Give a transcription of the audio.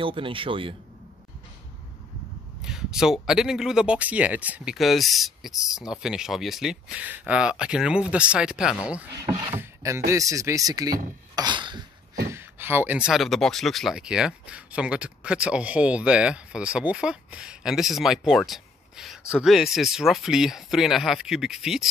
Open and show you. So I didn't glue the box yet because it's not finished, obviously. I can remove the side panel, and this is basically how inside of the box looks like, yeah? So I'm going to cut a hole there for the subwoofer, and this is my port. So this is roughly 3.5 cubic feet.